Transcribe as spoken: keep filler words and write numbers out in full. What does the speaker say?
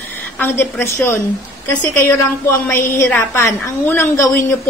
ang depresyon. Kasi kayo lang po ang mahihirapan. Ang unang gawin nyo po